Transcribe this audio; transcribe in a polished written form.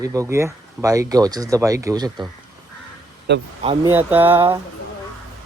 तरी बघूया, बाईक घ्यायची सुद्धा बाईक घेऊ शकतो. तर आम्ही आता.